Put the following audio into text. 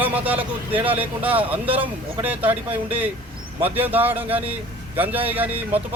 మతాలకు తేడా లేకుండా అందరం ఒకటే తాటిపై ఉండి మద్యం తాగడం కానీ, గంజాయి కానీ, మత్తు.